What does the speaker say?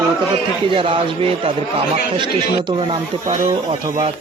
কলকাতা থেকে যারা আসবে তাদের কামাখ্যা স্টেশনে তোমরা নামতে পারো, অথবা